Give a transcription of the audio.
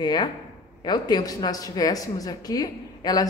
É o tempo. Se nós estivéssemos aqui, elas